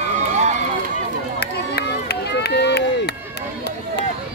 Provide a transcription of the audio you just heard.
It's okay.